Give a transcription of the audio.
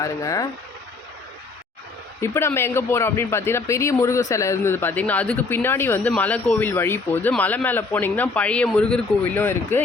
பாருங்க. இப்போ நம்ம எங்கே போகிறோம் அப்படின்னு பார்த்தீங்கன்னா, பெரிய முருகர் சிலை இருந்தது பார்த்தீங்கன்னா, அதுக்கு பின்னாடி வந்து மலை கோவில் வழி போகுது. மலை மேலே போனீங்கன்னா பழைய முருகர் கோவிலும் இருக்குது.